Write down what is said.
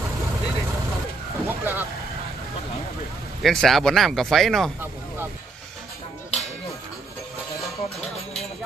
เลี้ยงสาบ่อน้ำกับไฟเนาะ ครับผมครับ